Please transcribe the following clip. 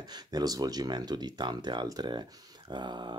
nello svolgimento di tante altre